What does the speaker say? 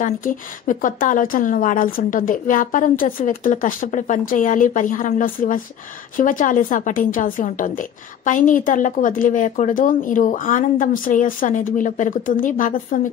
మీకు కొత్త ఆలోచనలను వాడాల్సి ఉంటుంది. వ్యాపారం చేసే వ్యక్తులు కష్టపడి పనిచేయాలి. పరిహారంలో శివ చాలీసా పఠించాల్సి ఉంటుంది. పైన ఇతరులకు వదిలివేయకూడదు. మీరు ఆనందం, శ్రేయస్సు అనేది మీలో పెరుగుతుంది. భాగస్వామి.